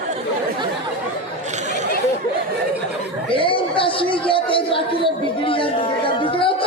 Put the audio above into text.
Ben ता सुई गया ते बाकी रे बिगड़ी जा, बिगड़ी जा, बिगड़ो।